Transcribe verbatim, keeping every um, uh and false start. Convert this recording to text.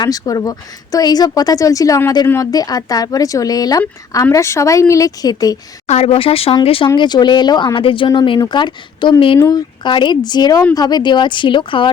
Dance করব। তো এইসব কথা চলছিল আমাদের মধ্যে। আর তারপরে চলে এলাম আমরা সবাই মিলে খেতে। আর বসার সঙ্গে সঙ্গে চলে এলো আমাদের জন্য মেনু কার্ড। তো মেনু কার্ডে যেরমভাবে দেওয়া ছিল খাওয়ার।